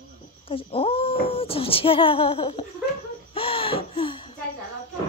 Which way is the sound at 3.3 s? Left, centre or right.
Centre.